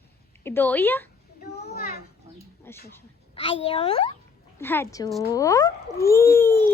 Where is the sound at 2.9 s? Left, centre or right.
Centre.